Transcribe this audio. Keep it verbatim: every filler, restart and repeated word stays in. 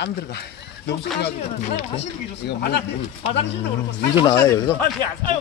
안 들어가. 너무 커가지고. 사용하시는 게 좋습니다. 이거 물, 물. 화장실도 그렇고. 물도 나와요, 여기서? 아니, 안 사용.